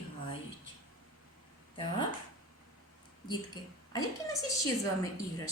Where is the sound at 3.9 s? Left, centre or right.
Centre.